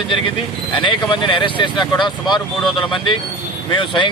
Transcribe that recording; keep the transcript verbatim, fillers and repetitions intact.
జరిగింది. అనేక మందిని అరెస్ట్ చేసినా కూడా సుమారు మూడు వందల మంది మేము స్వయంగా.